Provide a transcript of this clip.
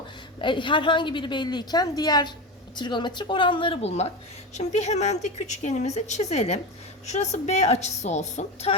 Herhangi biri belliyken diğer trigonometrik oranları bulmak. Şimdi bir hemen dik üçgenimizi çizelim. Şurası B açısı olsun.